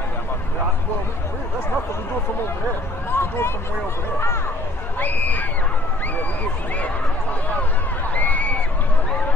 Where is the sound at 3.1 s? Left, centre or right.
Left.